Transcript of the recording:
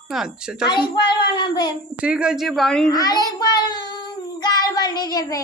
আচ্ছা, চশমা। আরেকবার বানাবে। ঠিক আছে, বানিয়ে দেবো। আরেকবার গাল বানিয়ে দেবে।